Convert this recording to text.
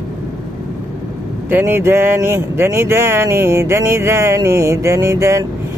داني داني داني داني داني داني داني داني.